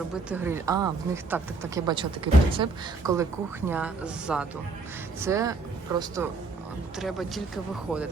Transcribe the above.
Робити гриль. А, в них так, я бачила такий прицеп, коли кухня ззаду. Це просто треба тільки виходити.